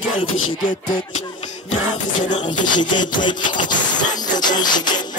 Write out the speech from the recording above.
Girl, fi she get wet. Now fi say nothing fi she get wet. I just one touch and she get.